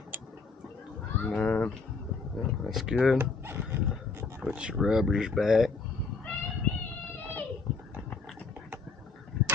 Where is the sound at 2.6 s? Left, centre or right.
Centre.